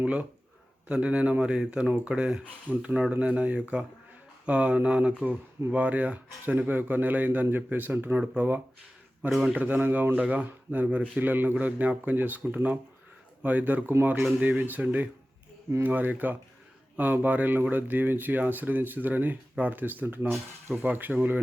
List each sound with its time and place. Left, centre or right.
0.0 s speech: centre